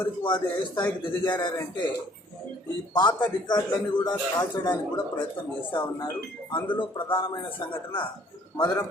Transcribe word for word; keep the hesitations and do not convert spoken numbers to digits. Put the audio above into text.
వారు ఏ స్థాయికి దిగజారంటే ఈ పాత రికార్డులన్నీ కూడా కాల్చడానికి కూడా ప్రయత్నం చేస్తూ ఉన్నారు. అందులో ప్రధానమైన సంఘటన మదన.